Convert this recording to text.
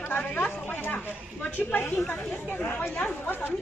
La verdad, nochipa kinkaktiskeh nowaya, nowa san.